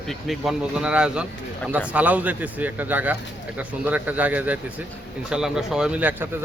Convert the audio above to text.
Picnic বনভোজনের আয়োজন। আমরা সালাউ যাইতেছি, একটা জায়গা, একটা সুন্দর একটা জায়গায় যাইতেছি। ইনশাল্লাহ আমরা সবাই মিলে একসাথে।